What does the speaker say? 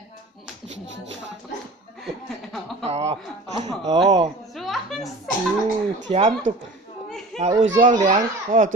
Oh. Thiam tuk. A u Zuang Liang. Oh.